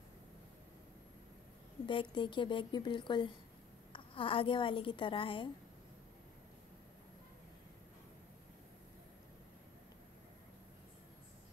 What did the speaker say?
Back देखिए, back भी बिल्कुल आगे वाले की तरह है।